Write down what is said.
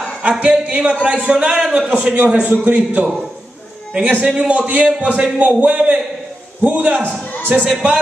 Aquel que iba a traicionar a nuestro Señor Jesucristo. En ese mismo tiempo, ese mismo jueves, Judas se separa.